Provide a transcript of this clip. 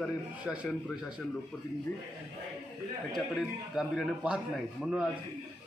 शासन, प्रशासन, लोकप्रतिनिधी त्याच्याकडे गांभीर्याने पाहत नाहीत. म्हणून आज.